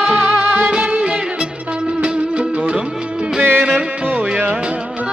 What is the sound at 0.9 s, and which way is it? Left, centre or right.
Music, right.